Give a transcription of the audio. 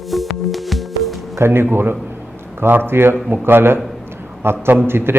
കന്നിക്കൂറ്, കാർത്തിക മുക്കാല്, അത്തം, ചിത്തിര.